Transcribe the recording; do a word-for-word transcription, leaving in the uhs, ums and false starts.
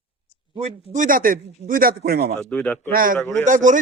দুই দুই দাঁতে, দুই দাঁত করে মামা। দুই দাঁত করে দুটা গরুই হ্যাঁ, দুটা আছে। গরু।